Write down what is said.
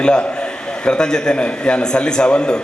ಕೃತಜ್ಞತೆಯನ್ನು ಯಾನು ಸಲ್ಲಿಸ ಒಂದು.